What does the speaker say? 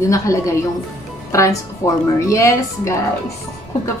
Doon nakalagay yung Transformer. Yes, guys.